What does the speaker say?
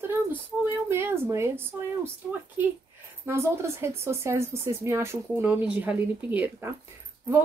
Sou eu mesma, sou eu, estou aqui. Nas outras redes sociais vocês me acham com o nome de Raline Pinheiro, tá? Vou